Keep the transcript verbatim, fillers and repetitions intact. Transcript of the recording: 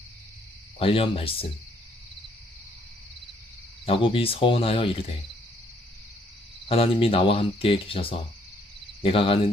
관련 말씀. 야곱이 서원하여 이르되 하나님이 나와 함께 계셔서 내가 가는